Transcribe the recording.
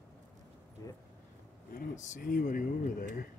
Yeah. I don't see anybody over there.